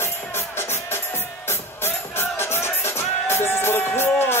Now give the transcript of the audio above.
This is for the Claw.